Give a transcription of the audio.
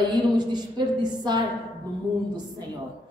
Irmos desperdiçar no mundo, Senhor.